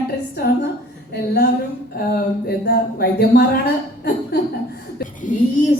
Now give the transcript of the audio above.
ആണ് എല്ലാവരും, എന്താ, വൈദ്യന്മാരാണ്. ഈ.